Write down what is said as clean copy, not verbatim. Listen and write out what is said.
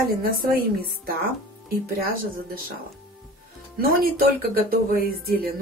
На свои места, и пряжа задышала. Но не только готовое изделие,